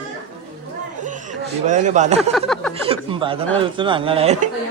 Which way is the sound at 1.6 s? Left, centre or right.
Right.